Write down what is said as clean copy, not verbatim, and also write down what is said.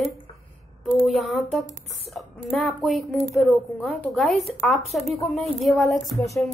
तो यहाँ तक मैं आपको एक मूव पे रोकूंगा। तो गाइज आप सभी को मैं ये वाला एक स्पेशल।